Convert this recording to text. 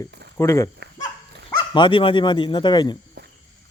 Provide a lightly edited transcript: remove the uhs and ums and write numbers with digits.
കൂട് കയറി. മതി മതി മതി, ഇന്നത്തെ കഴിഞ്ഞു.